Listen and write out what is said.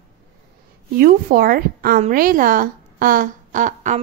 U for umbrella,